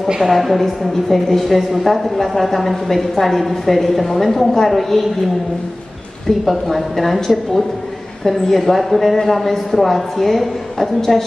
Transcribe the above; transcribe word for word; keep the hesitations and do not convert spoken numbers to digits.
Operatorii sunt diferite și rezultatele la tratamentul medical e diferit. În momentul în care o iei din pripă, cum ar fi de la început, când e doar durere la menstruație, atunci.